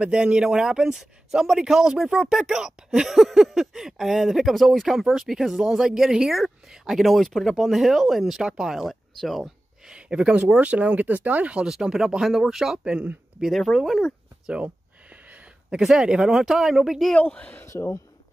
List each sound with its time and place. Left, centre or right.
0.0 s speech: centre
8.8 s speech: centre
9.4 s a sound: centre
10.4 s speech: right
11.6 s speech: centre
12.7 s speech: centre
13.5 s speech: centre
14.5 s a sound: right
15.8 s speech: centre
17.6 s speech: left